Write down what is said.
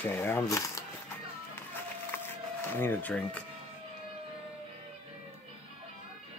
Okay, I need a drink.